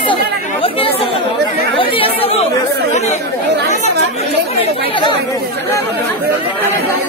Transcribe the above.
Okay చేస్తారు.